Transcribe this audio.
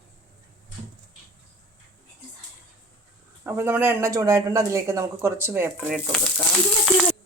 അപ്പോൾ നമ്മുടെ എണ്ണ ചൂടായിട്ടുണ്ട്. അതിലേക്ക് നമുക്ക് കുറച്ച് വേപ്പില ഇട്ട് കൊടുക്കാം.